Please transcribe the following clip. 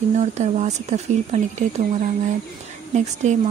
இன்னொருத்தர் வாசத்தை ஃபீல் பண்ணிக்கிட்டே தூங்குறாங்க. Next day.